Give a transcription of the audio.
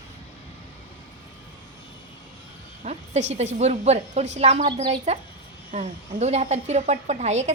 हां, तशी तशी बरोबर. थोडीशी लांब हात धरायचा. हां, आणि दोन्ही हाताने फिरव पटपट. हा, एका.